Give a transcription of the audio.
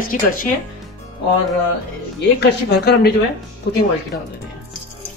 इसकी करछी है और एक करछी भरकर हमने जो है कुकिंग ऑयल की डाल देनी है।